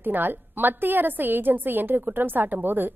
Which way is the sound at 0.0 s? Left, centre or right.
Right.